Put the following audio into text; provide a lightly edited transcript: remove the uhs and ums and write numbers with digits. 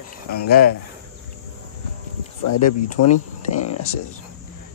On God. 5W20. Damn, that's just.